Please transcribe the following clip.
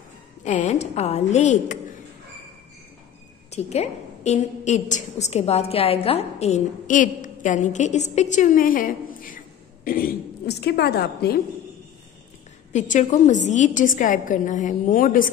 And a lake, ठीक है। इन it, उसके बाद क्या आएगा? इन it, यानी कि इस पिक्चर में है। उसके बाद आपने पिक्चर को मजीद डिस्क्राइब करना है, मोर।